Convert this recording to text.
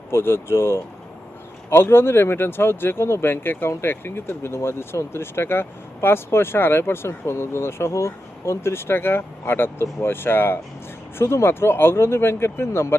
প্রযোজ্য। অগ্রণী remittance house যে কোনো ব্যাংক অ্যাকাউন্টে 1 রিঙ্গিতের বিনিময় দিচ্ছে 29 টাকা 5 পয়সা, 2.5% প্রণোদনা সহ 29 টাকা 78 পয়সা। শুধুমাত্র অগ্রণী ব্যাংকের পিন নাম্বার।